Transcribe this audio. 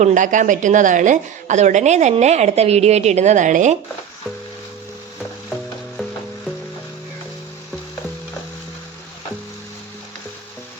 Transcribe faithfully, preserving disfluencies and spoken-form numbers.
ഉണ്ടാക്കാൻ പറ്റുന്നതാണ്. അത് ഉടനെ തന്നെ അടുത്ത വീഡിയോ ആയിട്ട് ഇടുന്നതാണ്.